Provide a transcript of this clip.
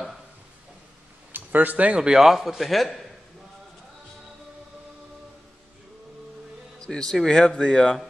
First thing will be off with the head. So you see we have the